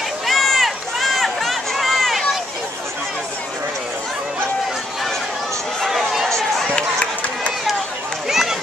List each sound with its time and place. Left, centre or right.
0.3 s run: centre
5.9 s run: centre
6.2 s run: centre
8.3 s run: centre